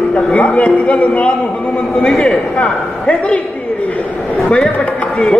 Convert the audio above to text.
ನಿನ್ನ ಲೆಕ್ಕದಲ್ಲಿ ನಾನು ಹನುಮಂತನಿಗೆ ಹೆದರಿದ್ದೀರಿ, ಭಯಪಟ್ಟಿದ್ದೀರಿ.